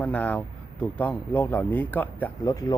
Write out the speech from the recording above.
มะนาว ถูกต้องโรคเหล่านี้ก็จะลดลง